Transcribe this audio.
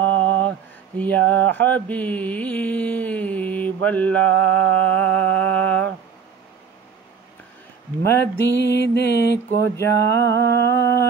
या हबीब अल्लाह। मदीने को जा।